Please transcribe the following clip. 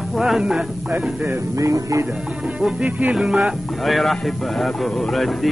اخوانا أكتر من كده، وفي كلمة غير أحبك وردي.